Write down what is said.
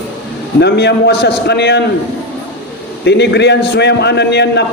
Na miyamowasa skaniyan, tinigr iyan so aya maana niyan na